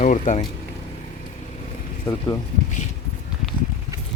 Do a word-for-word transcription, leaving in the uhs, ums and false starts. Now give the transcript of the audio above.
കൊടുത്താണ് എടുത്തു.